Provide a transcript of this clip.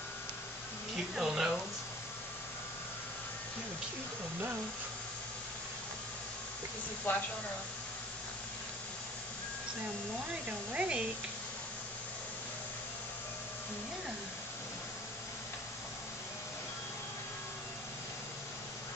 Cute little nose. You have a cute little nose. Is the flash on or off? Say I'm wide awake. Yeah.